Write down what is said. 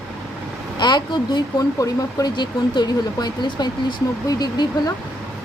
1 ও 2 কোণ পরিমাপ করে যে কোণ তৈরি হলো 45 45 90 ডিগ্রি হলো।